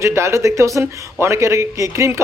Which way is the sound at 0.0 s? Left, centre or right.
Right.